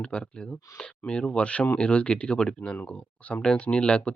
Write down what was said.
పెరగలేదు. మీరు వర్షం ఈరోజు గట్టిగా పడిపోయింది అనుకో, సమ్టైమ్స్ నీళ్ళు లేకపోతే.